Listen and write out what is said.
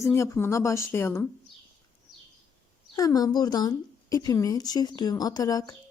Yapımına başlayalım. Hemen buradan ipimi çift düğüm atarak.